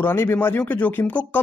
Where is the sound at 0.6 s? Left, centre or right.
Left.